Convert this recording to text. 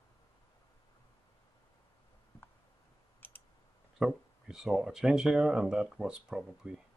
So we saw a change here, and that was probably